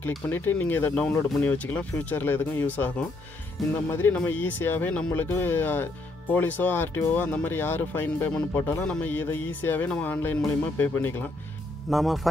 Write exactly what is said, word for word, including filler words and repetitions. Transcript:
Click பண்ணிவிட்டு நீங்கள் இதை டவுன்லோட் பண்ணி வச்சுக்கலாம். ஃப்யூச்சரில் எதுக்கும் யூஸ் ஆகும். இந்த மாதிரி நம்ம ஈஸியாகவே நம்மளுக்கு போலீஸோ ஆர்டிஓவோ அந்த மாதிரி யார் ஃபைன் பேமெண்ட் போட்டாலும் நம்ம இதை ஈஸியாகவே நம்ம ஆன்லைன் மூலிமா பே பண்ணிக்கலாம். நம்ம.